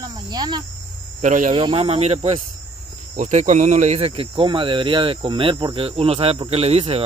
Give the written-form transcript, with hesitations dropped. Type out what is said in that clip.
La mañana. Pero ya vio, mamá, mire pues, usted cuando uno le dice que coma debería de comer porque uno sabe por qué le dice, ¿va?